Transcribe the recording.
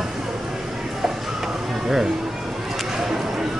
이게.